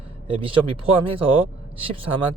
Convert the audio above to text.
네, 미션비 포함해서 14만.